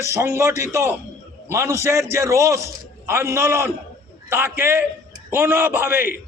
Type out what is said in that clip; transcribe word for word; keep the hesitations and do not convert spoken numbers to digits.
সংগঠিত মানুষের যে রোষ আন্দোলন, তাকে কোনোভাবে।